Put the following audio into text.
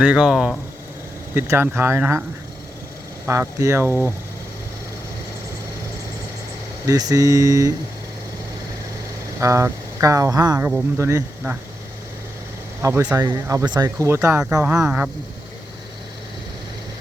นี่ก็ ปิดการขายนะฮะ ปากเกลียว DC 95ครับผมตัวนี้นะ เอาไปใส่คูโบต้า 95 ครับ